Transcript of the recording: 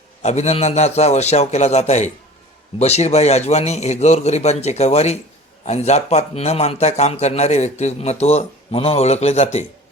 अभिनंदनाचा वर्षाव केला जात आहे. बशीरभाई अजवानी हे गोरगरिबांचे कैवारी आणि जातपात न मानता काम करणारे व्यक्तिमत्व म्हणून ओळखले जाते.